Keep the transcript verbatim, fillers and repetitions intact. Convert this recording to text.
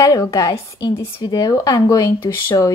Hello guys, in this video I'm going to show